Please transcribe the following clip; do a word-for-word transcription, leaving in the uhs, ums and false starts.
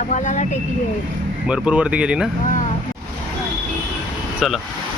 आम्हाला टेकली आहे. भरपूर वरती गेली ना? हा. चला.